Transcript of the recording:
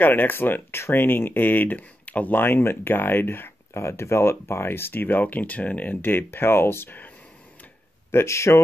Got an excellent training aid alignment guide developed by Steve Elkington and Dave Pelz that